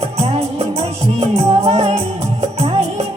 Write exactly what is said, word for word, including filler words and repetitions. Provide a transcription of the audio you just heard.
गाई म्हशी ओवाळी, गाई.